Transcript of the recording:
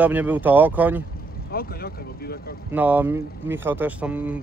Był to okoń. Okoń, okoń, bo biłek okoń. No, Michał też tam.